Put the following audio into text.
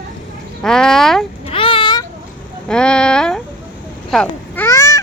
હા હા, ખાઓ.